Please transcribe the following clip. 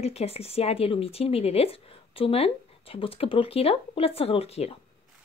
الكاس السعة ديالو 200 مليلتر. نتوما تحبوا تكبروا الكيله ولا تصغروا الكيله.